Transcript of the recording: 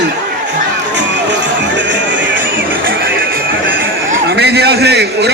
அமைதியாக.